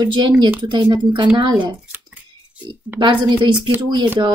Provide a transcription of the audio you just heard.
Codziennie tutaj na tym kanale. Bardzo mnie to inspiruje do